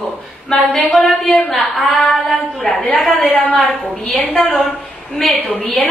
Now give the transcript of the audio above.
Mantengo la pierna a la altura de la cadera, marco bien talón, meto bien.